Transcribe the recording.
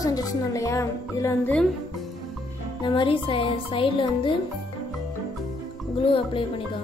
செஞ்சு வச்சிருந்தோம் இல்லையா, இதில் வந்து இந்த மாதிரி சைடில் வந்து க்ளூ அப்ளை பண்ணிக்கோங்க.